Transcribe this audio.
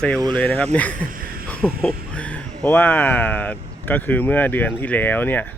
ซลเลยนะครับเนี่ย เพราะว่า ก็คือเมื่อเดือนที่แล้วเนี่ย